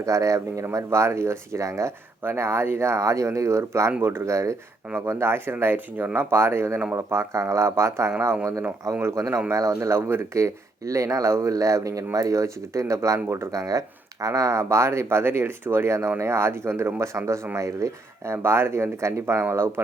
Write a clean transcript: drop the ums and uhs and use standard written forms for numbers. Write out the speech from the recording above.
இருக்காரு அப்படிங்கிற மாதிரி பாரதி யோசிக்கிறாங்க. உடனே ஆதி வந்து இது ஒரு பிளான் போட்டிருக்காரு. நமக்கு வந்து ஆக்சிடென்ட் ஆயிடுச்சுன்னு சொன்னால் பாரதி வந்து நம்மளை பார்க்காங்களா, பார்த்தாங்கன்னா அவங்க வந்து அவங்களுக்கு வந்து நம்ம மேலே வந்து லவ் இருக்குது, இல்லைன்னா லவ் இல்லை அப்படிங்கிற மாதிரி யோசிச்சுக்கிட்டு இந்த பிளான் போட்டிருக்காங்க. ஆனால் பாரதி பதறி அடிச்சுட்டு ஓடியாந்தவொடனே ஆதிக்கு வந்து ரொம்ப சந்தோஷமாயிருது. பாரதி வந்து கண்டிப்பாக நம்ம லவ்.